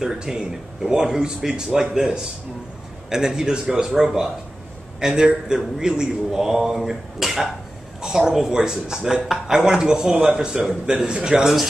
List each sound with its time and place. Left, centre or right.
0.0 s speech: centre